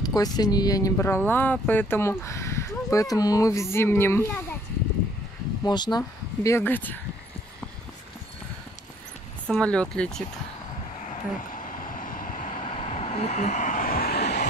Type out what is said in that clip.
Осенью я не брала, поэтому мы в зимнем. Можно бегать. Самолет летит. Так. Видно.